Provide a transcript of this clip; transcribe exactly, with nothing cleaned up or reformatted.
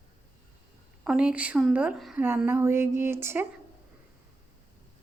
অনেক সুন্দর রান্না হয়ে গিয়েছে।